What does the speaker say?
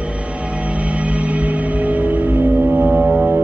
(no speech)